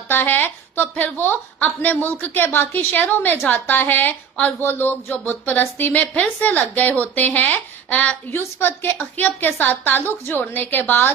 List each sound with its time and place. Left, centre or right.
0.1 s a woman's voice: left